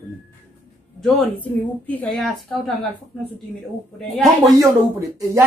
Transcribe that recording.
Jooni, si mi wuppii ka yaasi, kawtal ngal fof no sutii miɗo wuppude. Hombo yi'i on ɗo wuppude? E.